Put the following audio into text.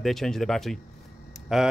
They change the battery.